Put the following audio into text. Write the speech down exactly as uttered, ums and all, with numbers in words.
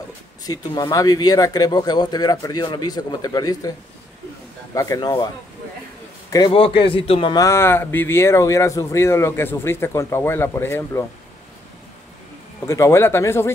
Si tu mamá viviera, ¿crees vos que vos te hubieras perdido en los vicios como te perdiste? Va que no va. ¿Crees vos que si tu mamá viviera hubiera sufrido lo que sufriste con tu abuela, por ejemplo? Porque tu abuela también sufrió.